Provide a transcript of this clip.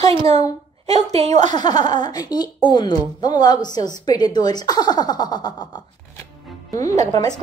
Ai, não. Eu tenho e Uno. Vamos logo, seus perdedores. Vai comprar mais.